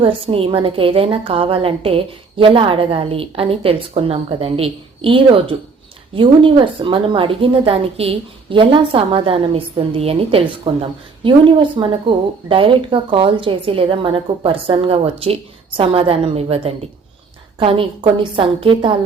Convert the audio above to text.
యూనివర్స్ని మనకు ఏదైనా కావాలంటే ఎలా అడగాలి అని తెలుసుకున్నాం కదండి. ఈరోజు యూనివర్స్ మనం అడిగిన దానికి ఎలా సమాధానం ఇస్తుంది అని తెలుసుకుందాం. యూనివర్స్ మనకు డైరెక్ట్గా కాల్ చేసి లేదా మనకు పర్సన్గా వచ్చి సమాధానం ఇవ్వదండి. కానీ కొన్ని సంకేతాల